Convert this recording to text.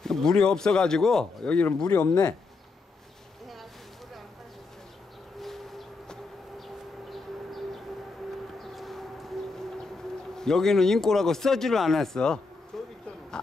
물이 없어가지고 여기는 물이 없네. 여기는 인꼬라고 써지를 않았어. 저기 있잖아.